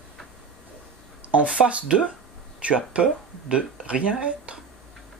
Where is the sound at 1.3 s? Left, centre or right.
Right.